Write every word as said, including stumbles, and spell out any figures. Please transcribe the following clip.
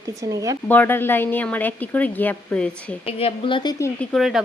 একটি চেনে gap, border লাইনে আমার একটি করে গ্যাপ রয়েছে। এই গ্যাপগুলোতে তিনটি করে।